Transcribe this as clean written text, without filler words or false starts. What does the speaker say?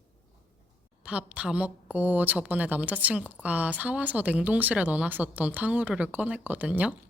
밥 다 먹고 저번에 남자친구가 사와서 냉동실에 넣어놨었던 탕후루를 꺼냈거든요.